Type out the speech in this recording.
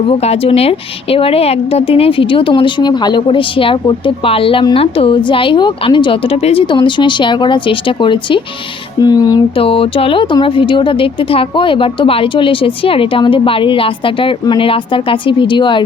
গাজনের। এবারে একটা দিনের ভিডিও তোমাদের সঙ্গে ভালো করে শেয়ার করতে পারলাম না, তো যাই হোক আমি যতটা পেরেছি তোমাদের সঙ্গে শেয়ার করার চেষ্টা করেছি। তো চলো তোমরা ভিডিওটা দেখতে থাকো। এবার তো বাড়ি চলে এসেছি, আর এটা আমাদের বাড়ির রাস্তাটার মানে রাস্তার কাছে ভিডিও আর।